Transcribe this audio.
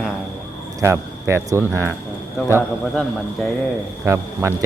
ครับ805 แต่ว่าก็บ่ทันมั่นใจเลย ครับมัน